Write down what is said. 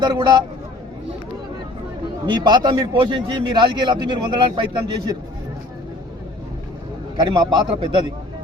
అందరు కూడా మీ పాత్ర మీరు పోషించి మీ రాజకీయ లబ్ధి మీరు పొందడానికి ప్రయత్నం చేసిరు. కానీ మా పాత్ర పెద్దది.